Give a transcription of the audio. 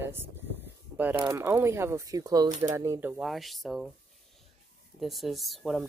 But I only have a few clothes that I need to wash, so this is what I'm